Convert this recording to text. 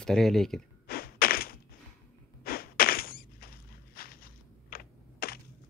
مفترية ليه كده؟